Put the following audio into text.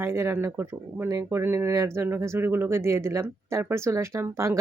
ভাইদের রান্না মানে করে নেওয়ার জন্য খিচুড়িগুলোকে দিয়ে দিলাম। তারপর চলে আসলাম।